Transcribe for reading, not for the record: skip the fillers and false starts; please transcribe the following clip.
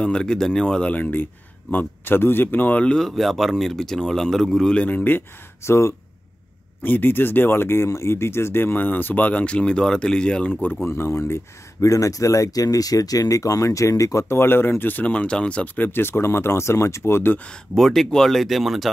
అందరికీ ధన్యవాదాలండి. మాకు చదువు చెప్పిన వాళ్ళు, వ్యాపారం నేర్పించిన వాళ్ళు అందరూ గురువులేనండి. సో ఈ టీచర్స్ డే వాళ్ళకి ఈ టీచర్స్ డే మా శుభాకాంక్షలు మీ ద్వారా తెలియజేయాలని కోరుకుంటున్నామండి. వీడియో నచ్చితే లైక్ చేయండి, షేర్ చేయండి, కామెంట్ చేయండి. కొత్త వాళ్ళు ఎవరైనా చూస్తుంటే మన ఛానల్ సబ్స్క్రైబ్ చేసుకోవడం మాత్రం అస్సలు మర్చిపోవద్దు. బోటిక్ వాళ్ళు అయితే మన ఛానల్.